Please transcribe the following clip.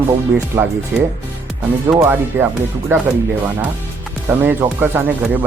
બહુ બેસ્ટ લાગે છે. તમે જો, આ રીતે આપણે ટુકડા કરી લેવાના. તમે ચોક્કસ આને ઘરે.